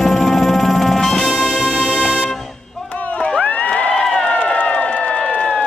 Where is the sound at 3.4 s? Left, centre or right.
Left.